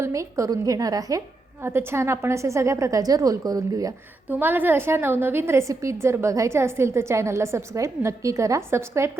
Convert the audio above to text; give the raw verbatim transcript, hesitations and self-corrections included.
मी करून घेणार आहे. आता छान आपण असे सगळ्या प्रकारचे रोल करून घेऊया. तुम्हाला जर अशा नवनवीन रेसिपीज जर बघायच्या असतील तर चॅनलला सबस्क्राईब नक्की करा. सबस्क्राईब.